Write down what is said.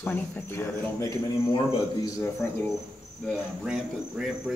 20-foot cat. Yeah, they don't make them anymore, but these front little ramp.